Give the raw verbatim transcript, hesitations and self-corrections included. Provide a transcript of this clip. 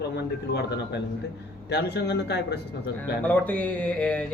प्रमाण देखील वाढताना पाहायला मिळते. त्या अनुषंगानं काय प्रशासनाचा प्लॅन? मला वाटतं की.